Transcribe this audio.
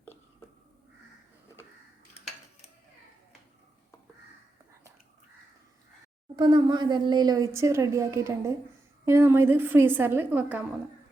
അപ്പോൾ നമ്മൾ ഇതെല്ലാം ഇതിലൊഴിച്ച് റെഡിയാക്കിയിട്ടുണ്ട്. ഇനി നമ്മൾ ഇത് ഫ്രീസറിൽ വെക്കാൻ പോകുന്നു.